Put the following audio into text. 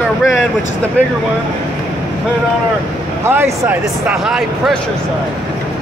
Our red, which is the bigger one, put it on our high side. This is the high pressure side.